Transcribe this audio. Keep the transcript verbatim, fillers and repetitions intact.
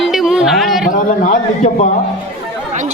ரெண்டு மூணு நாலு பேர். பரவாயில்ல, நாலு நிக்கப்பா. அஞ்சு.